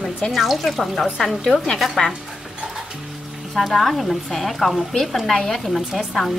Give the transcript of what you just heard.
Mình sẽ nấu cái phần đậu xanh trước nha các bạn. Sau đó thì mình sẽ còn một bếp bên đây thì mình sẽ xào.